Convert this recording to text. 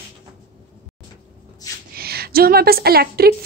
जो हमारे पास इलेक्ट्रिक